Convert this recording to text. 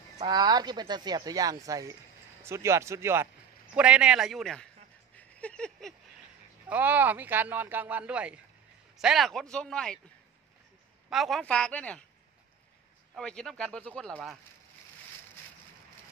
ป๊าด คือเป็นตาแซ่บแต่ย่างไส้ สุดยอด สุดยอด ผู้ใดแน่ล่ะอยู่เนี่ย อ๋อ มีการนอนกลางวันด้วย ใส่ล่ะขนส่งน้อย มาเอาของฝากด้วยเนี่ย เอาไปกินนำกันเบิดสุคนล่ะวะ